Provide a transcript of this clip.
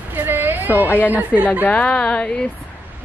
So, ayan na sila, guys.